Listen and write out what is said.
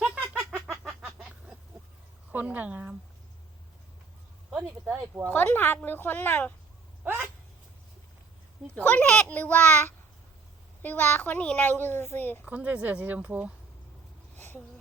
คนก็งาม คนนี้เป็นตาได้ผัว คนถักหรือคนนั่ง คนเฮ็ดหรือว่าคนที่นั่งอยู่ซื่อ คนใส่เสื้อสีชมพู